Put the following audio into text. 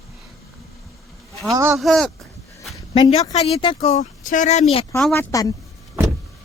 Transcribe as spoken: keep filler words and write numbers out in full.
Ja, hög. Men jag kan inte gå. Köra med ha vatten.